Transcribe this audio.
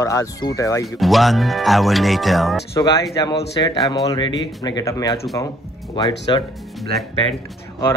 और आज शूट है भाई। 1 hour later. So guys, I am all set, I am all ready. अपने गेटअप में आ चुका हूँ, white shirt, black pant. और।